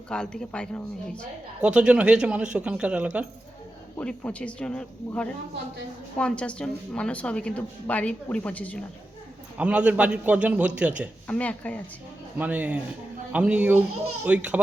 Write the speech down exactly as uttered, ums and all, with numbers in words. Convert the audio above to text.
কাল থেকে পায়খানা বমি হয়েছে। কতজন হয়েছে মানুষ ওখানকার এলাকার? কুড়ি পঁচিশ জনের ঘরে পঞ্চাশ জন মানুষ হবে, কিন্তু বাড়ি কুড়ি পঁচিশ জনের। আপনাদের বাড়ির কজন ভর্তি আছে? আমি একাই আছি। মানে আপনি ওই ওই খাবার।